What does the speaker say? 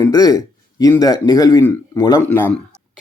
என்று இந்த நிகழ்வின் மூலம் நாம்.